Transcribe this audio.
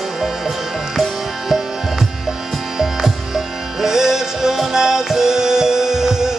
Esconaze.